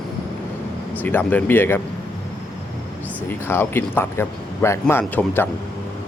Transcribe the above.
สีดำเดินเบี้ยครับ สีขาวกินตัดครับแหวกม่านชมจันทร์